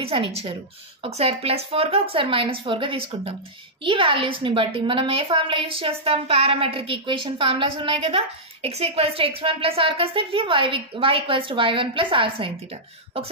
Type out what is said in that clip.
అని ఇచ్చారు. ఒకసారి +4గా, ఒకసారి -4గా తీసుకుంటాం. ఈ వాల్యూస్ని బట్టి మనం ఏ ఫార్ములా యూస్ చేస్తాం? Parametric equation formulas ఉన్నాయి కదా. X equals to x1 plus r cos theta, y equals to y1 plus r sin theta. ఒకసారి.